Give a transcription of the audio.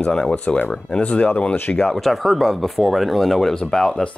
On it whatsoever. And this is the other one that she got, which I've heard of before, but I didn't really know what it was about. That's